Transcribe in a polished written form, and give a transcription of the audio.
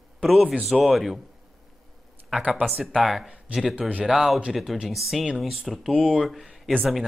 Provisório a capacitar diretor-geral, diretor de ensino, instrutor, examinador.